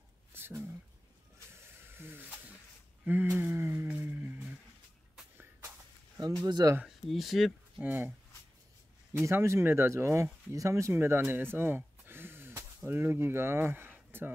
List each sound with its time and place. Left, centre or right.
0.3 s a sound: right
1.5 s snake: right
3.1 s a sound: right
6.4 s speech: right
7.1 s speech: centre
7.8 s speech: right
9.2 s speech: right